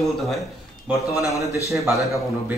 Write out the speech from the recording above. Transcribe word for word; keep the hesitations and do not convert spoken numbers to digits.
বলতে হয়, বর্তমানে আমাদের দেশে বাজার কাঁপানো।